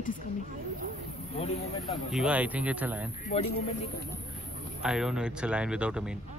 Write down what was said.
It is coming. Eva, I think it's a lion. Body movement नहीं करना। I don't know, it's a lion without a mane.